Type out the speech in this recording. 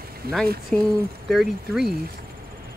1933s.